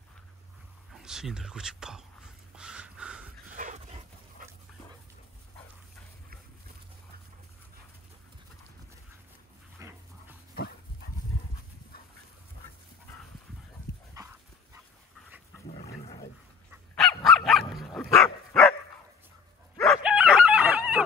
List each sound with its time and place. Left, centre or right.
0.9 s speech: centre
2.5 s a sound: centre
3.5 s dog: right
9.8 s dog: centre
14.1 s dog: centre
16.0 s wild animals: centre
16.7 s dog: centre
19.8 s chicken: centre